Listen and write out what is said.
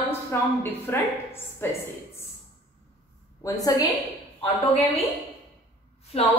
From different species. Once again, autogamy, flower.